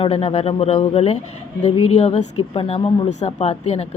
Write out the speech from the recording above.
உடனே வர உறவுகளே, இந்த வீடியோவை ஸ்கிப் பண்ணாமல் முழுசாக பார்த்து எனக்கு.